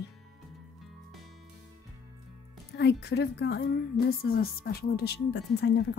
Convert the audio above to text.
I could have gotten this as a special edition, but since I never got